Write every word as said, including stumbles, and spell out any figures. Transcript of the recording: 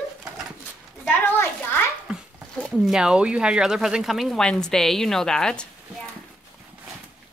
Is that all I got? No, you have your other present coming Wednesday. You know that. Yeah.